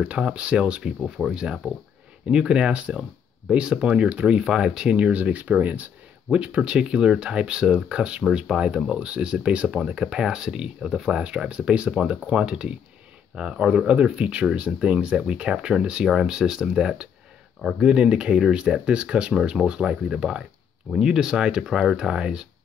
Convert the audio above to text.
Top salespeople, for example, and you can ask them, based upon your 3, 5, 10 years of experience, which particular types of customers buy the most? Is it based upon the capacity of the flash drive? Is it based upon the quantity? Are there other features and things that we capture in the CRM system that are good indicators that this customer is most likely to buy? When you decide to prioritize